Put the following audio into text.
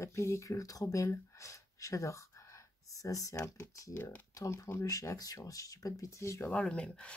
La pellicule trop belle. J'adore. Ça, c'est un petit tampon de chez Action. Si je dis pas de bêtises, je dois avoir le même.